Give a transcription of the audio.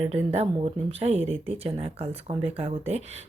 2ರಿಂದ 3 ನಿಮಿಷ ಈ ರೀತಿ ಚೆನ್ನಾಗಿ ಕಲಿಸ್ಕೊಬೇಕಾಗುತ್ತೆ.